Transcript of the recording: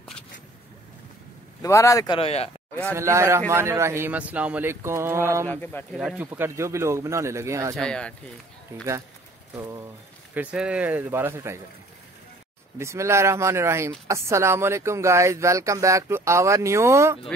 दोबारा करो यार। बिस्मिल्लाहिर्रहमानिर्रहीम, अस्सलाम वालेकुम। यार चुप कर, जो भी लोग बनाने लगे हैं आज। अच्छा यार ठीक है, तो फिर से दोबारा से ट्राई करते हैं। बिस्मिल्लाहिर्रहमानिर्रहीम, अस्सलाम वालेकुम guys, welcome back to our new।